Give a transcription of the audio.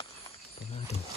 ป้าด